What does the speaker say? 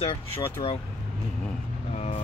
Short throw.